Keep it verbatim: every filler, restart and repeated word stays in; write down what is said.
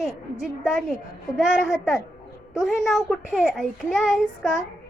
जिद्दीने उभ्या राहतात. तू हे नाव कुठे ऐकले आहेस का?